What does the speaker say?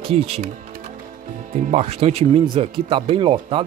Kitchen. Tem bastante minis aqui, tá bem lotado.